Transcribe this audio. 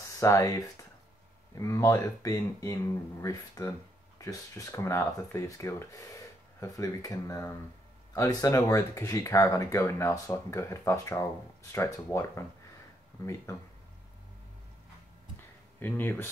Saved. It might have been in Riften, just coming out of the Thieves Guild. Hopefully we can... At least I know where the Khajit Caravan are going now, so I can go ahead fast travel straight to Whiterun and meet them. Who knew it was